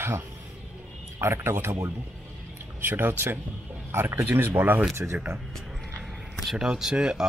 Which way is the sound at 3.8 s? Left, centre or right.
Right.